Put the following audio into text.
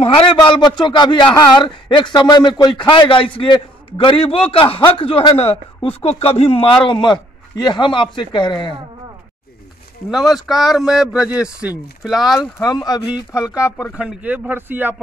तुम्हारे बाल बच्चों का भी आहार एक समय में कोई खाएगा, इसलिए गरीबों का हक जो है ना उसको कभी मारो मत, ये हम आपसे कह रहे हैं। नमस्कार, मैं ब्रजेश सिंह। फिलहाल हम अभी फलका प्रखंड के भरसिया।